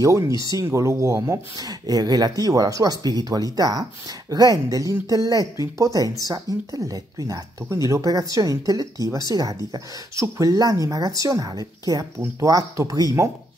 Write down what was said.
Ogni singolo uomo, relativo alla sua spiritualità, rende l'intelletto in potenza intelletto in atto. Quindi l'operazione intellettiva si radica su quell'anima razionale che è appunto atto primo.